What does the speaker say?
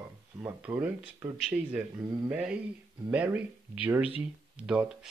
My products purchased at maryjersey.ca.